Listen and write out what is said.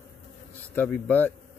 Stubby butt.